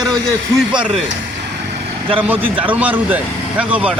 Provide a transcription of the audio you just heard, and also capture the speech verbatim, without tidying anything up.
ওই যে সুইপার রে, যারা মসজিদ ঝাড়ু মারু দেয়, হ্যাঁ গো।